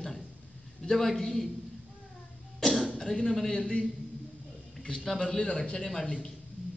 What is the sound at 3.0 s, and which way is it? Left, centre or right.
Speech, centre.